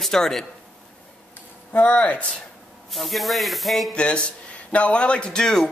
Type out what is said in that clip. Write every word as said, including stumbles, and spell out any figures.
Started. Alright, I'm getting ready to paint this. Now what I like to do